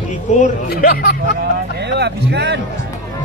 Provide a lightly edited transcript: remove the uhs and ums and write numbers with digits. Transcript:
Likur. Ayo habiskan.